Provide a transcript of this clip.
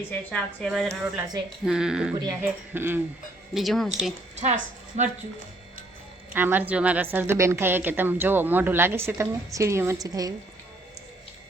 છે, શાક છે, બાજરાના રોટલા છે, કુકુરિયા છે. બીજું શું છે? છાશ, મરચું. આ મરચું અમારા સરદુબેન ખાઈએ કે તમે જોવો, મોઢું લાગે છે તમને સીડીઓ મરચું ખાઈ.